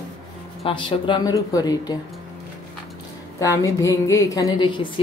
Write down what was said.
500 গ্রামের উপরে এটা। তা আমি ভেঙে এখানে রেখেছি।